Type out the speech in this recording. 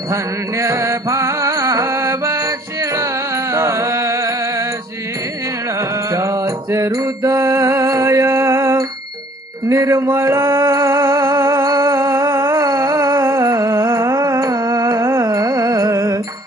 धन्य भाव शीळ शीळ. त्याचे हृदय निर्मळ.